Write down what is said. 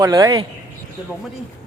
มดเลย จะล้มมาดิ